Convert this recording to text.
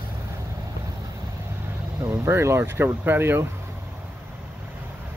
Have a very large covered patio.